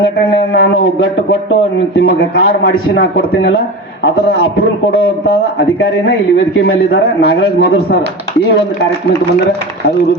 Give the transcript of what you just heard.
ಸಂಘಟನೆ ನಾನು ಒಗ್ಗಟ್ಟು ಕೊಟ್ಟು ನಿಮಗೆ ಕಾರ್ಡ್ ಮಾಡಿಸಿ ನಾ ಕೊಡ್ತೀನಲ್ಲ, ಅದರ ಅಪ್ರೂವಲ್ ಕೊಡುವಂತ ಅಧಿಕಾರಿನ ಇಲ್ಲಿ ವೇದಿಕೆ ಮೇಲೆ ಇದ್ದಾರೆ, ನಾಗರಾಜ್ ಮಧುರ್ ಸರ್. ಈ ಒಂದು ಕಾರ್ಯಕ್ರಮಕ್ಕೆ ಬಂದರೆ ಅದು.